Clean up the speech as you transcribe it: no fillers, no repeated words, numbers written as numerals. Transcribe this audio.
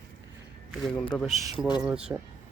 এই বেগুনটা বেশ বড় হয়েছে।